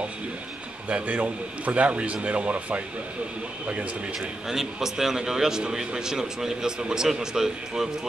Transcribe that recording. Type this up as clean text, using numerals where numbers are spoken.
That they don't, for that reason, they don't want to fight against Dimitri. Они постоянно говорят, что, говорит, причина, почему они не хотят с тобой боксировать, потому что в твой